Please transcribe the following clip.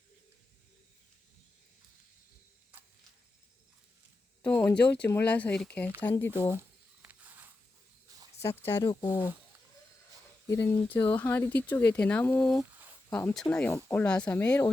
또 언제 올지 몰라서 이렇게 잔디도 싹 자르고, 이런 저 항아리 뒤쪽에 대나무가 엄청나게 올라와서 매일.